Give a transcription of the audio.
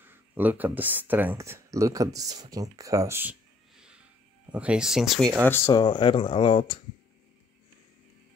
Look at the strength. Look at this fucking cash. Okay, since we also earn a lot.